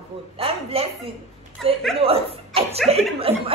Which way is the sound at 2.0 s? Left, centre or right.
Centre.